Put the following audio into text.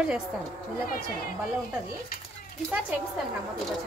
చేస్తారు నీళ్ళ పచ్చడి, బల్ల ఉంటుంది. ఈసారి చేపిస్తాను అమ్మతో ఈ పచ్చడి.